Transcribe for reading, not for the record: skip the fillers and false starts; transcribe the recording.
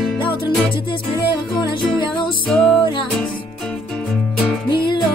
La otra noche te esperé bajo la lluvia 2 horas. Mil.